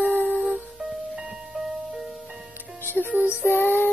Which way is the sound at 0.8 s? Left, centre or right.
Centre.